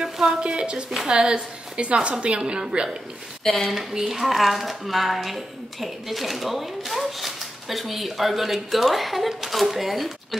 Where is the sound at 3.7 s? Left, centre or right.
Centre.